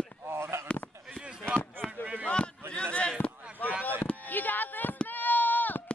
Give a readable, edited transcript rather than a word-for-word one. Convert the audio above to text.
Oh, that was. You got this, Milk!